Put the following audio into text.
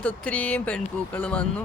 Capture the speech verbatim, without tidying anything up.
ഒത്തിരിയും പെൺപൂക്കൾ വന്നു.